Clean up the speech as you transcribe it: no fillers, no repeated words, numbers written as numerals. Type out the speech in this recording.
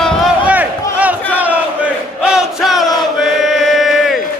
Old Town, aren't we? Old Town, aren't we?